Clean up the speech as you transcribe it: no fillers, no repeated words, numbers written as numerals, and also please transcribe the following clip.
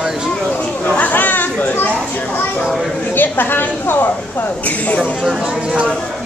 Uh-uh. You get behind the car. Close.